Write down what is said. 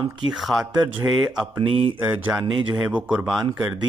की खातिर जो है अपनी जानें जो है वो कुर्बान कर दी।